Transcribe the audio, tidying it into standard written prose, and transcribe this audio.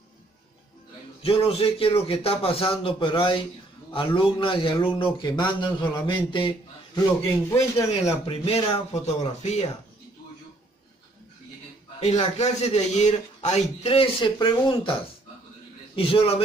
Yo no sé qué es lo que está pasando, pero hay alumnas y alumnos que mandan solamente lo que encuentran en la primera fotografía. En la clase de ayer hay 13 preguntas y solamente